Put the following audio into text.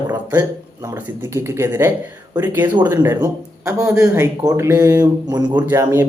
പുറത്ത് നമ്മുടെ സിദ്ദിഖിക്കെതിരെ ഒരു കേസ് കൊടുത്തിട്ടുണ്ടായിരുന്നു. അപ്പോൾ അത് ഹൈക്കോർട്ടിൽ മുൻകൂർ ജാമ്യ.